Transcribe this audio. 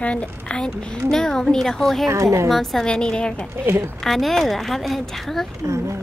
Trying to, I know, I need a whole haircut. Mom's telling me I need a haircut. I know, I haven't had time. I know.